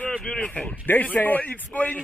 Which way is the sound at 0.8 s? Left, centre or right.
Left.